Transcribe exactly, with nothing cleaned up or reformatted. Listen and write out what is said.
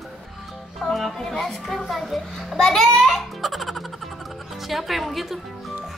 Kalau aku es krim kayak gitu. Badai. Siapa yang begitu?